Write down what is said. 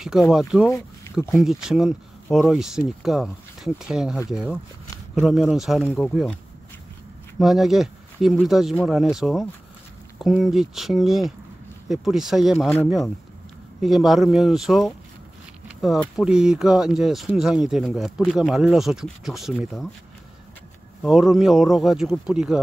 비가 와도 그 공기층은 얼어 있으니까 탱탱하게요. 그러면은 사는 거고요. 만약에 이 물다짐을 안 해서 공기층이 뿌리 사이에 많으면 이게 마르면서 뿌리가 이제 손상이 되는 거야. 뿌리가 말라서 죽습니다. 얼음이 얼어가지고 뿌리가.